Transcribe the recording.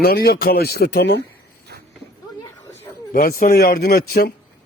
Bunları yakala işte, tamam. Ben sana yardım edeceğim.